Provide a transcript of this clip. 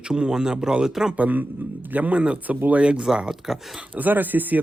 Чому вони обрали Трампа? Для мене це була як загадка. Зараз, якщо